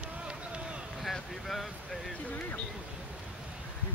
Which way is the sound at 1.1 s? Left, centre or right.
Centre.